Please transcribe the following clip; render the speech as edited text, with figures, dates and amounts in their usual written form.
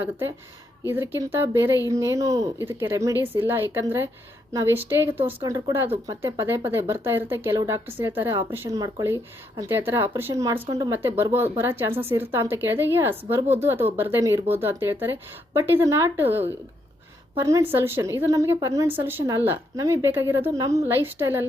ಆಗುತ್ತೆ. ಇದಕ್ಕಿಂತ ಬೇರೆ ಇನ್ನೇನು ಇದಕ್ಕೆ ರೆಮಿಡೀಸ್ ಇಲ್ಲ. ಯಾಕಂದರೆ ನಾವು ಎಷ್ಟೇ ತೋರಿಸ್ಕೊಂಡ್ರು ಕೂಡ ಅದು ಮತ್ತೆ ಪದೇ ಪದೇ ಬರ್ತಾ ಇರುತ್ತೆ. ಕೆಲವು ಡಾಕ್ಟರ್ಸ್ ಹೇಳ್ತಾರೆ, ಆಪ್ರೇಷನ್ ಮಾಡ್ಕೊಳ್ಳಿ ಅಂತ ಹೇಳ್ತಾರೆ. ಆಪ್ರೇಷನ್ ಮಾಡಿಸ್ಕೊಂಡು ಮತ್ತೆ ಬರೋ ಚಾನ್ಸಸ್ ಇರುತ್ತಾ ಅಂತ ಕೇಳಿದೆ, ಎಸ್, ಬರ್ಬೋದು ಅಥವಾ ಬರ್ದೇನೆ ಇರ್ಬೋದು ಅಂತ ಹೇಳ್ತಾರೆ. ಬಟ್ ಇದು not permanent solution. ಇದು ನಮಗೆ ಪರ್ಮನೆಂಟ್ ಸೊಲ್ಯೂಷನ್ ಅಲ್ಲ. ನಮಗೆ ಬೇಕಾಗಿರೋದು ನಮ್ಮ ಲೈಫ್ ಸ್ಟೈಲಲ್ಲಿ.